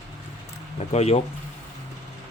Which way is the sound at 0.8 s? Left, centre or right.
Left.